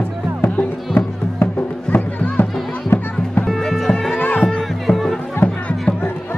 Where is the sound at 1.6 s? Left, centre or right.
Left.